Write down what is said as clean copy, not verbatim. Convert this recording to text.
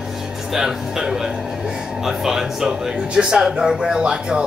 Just out of nowhere, I find something. Just out of nowhere, like a